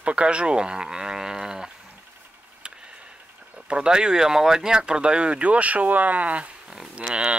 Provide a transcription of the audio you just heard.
Покажу. Продаю я молодняк, продаю дешево.